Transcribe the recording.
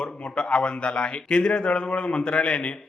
मोठं आव्हान झालं आहे. केंद्रीय दळणवळण मंत्रालयाने.